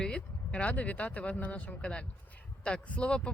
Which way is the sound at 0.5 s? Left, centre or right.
Left.